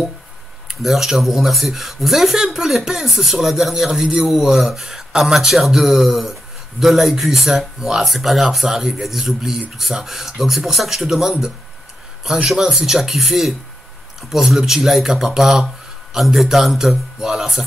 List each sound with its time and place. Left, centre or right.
0.7 s speech: centre
12.5 s speech: centre